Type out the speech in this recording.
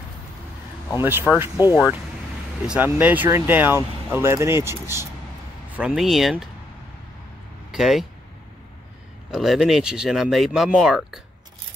On this first board is I'm measuring down 11 inches from the end, okay, 11 inches, and I made my mark.